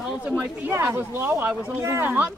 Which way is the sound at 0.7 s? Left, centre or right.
Right.